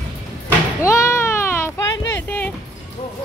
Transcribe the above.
Wow, 500 there.